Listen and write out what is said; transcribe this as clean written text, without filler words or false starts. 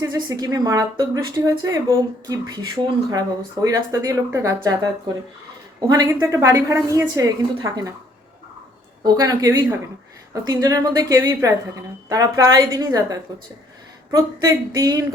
যে সিকিমে মারাত্মক বৃষ্টি হয়েছে এবং কি ভীষণ খারাপ অবস্থা। ওই রাস্তা দিয়ে লোকটা রাত যাতায়াত করে। ওখানে কিন্তু একটা বাড়ি ভাড়া নিয়েছে, কিন্তু থাকে না ওখানে, কেউই থাকে না। তিনজনের মধ্যে কেউই প্রায় থাকে না। তারা প্রায় দিনই যাতায়াত করছে, প্রত্যেক দিন।